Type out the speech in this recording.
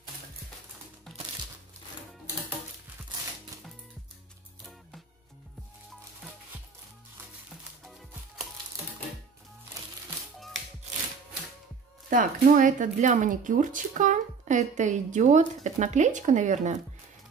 Так, ну это для маникюрчика. Это идет, это наклеечка, наверное.